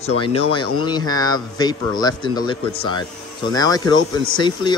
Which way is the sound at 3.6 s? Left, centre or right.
Centre.